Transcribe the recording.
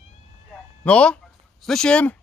No, slyším.